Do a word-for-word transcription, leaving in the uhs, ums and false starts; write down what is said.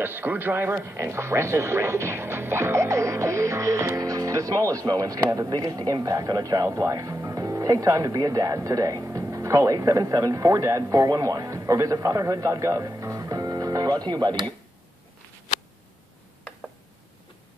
A screwdriver and Crescent wrench. The smallest moments can have the biggest impact on a child's life. Take time to be a dad today. Call eight seven seven, four D A D, four one one or visit fatherhood dot gov. Brought to you by the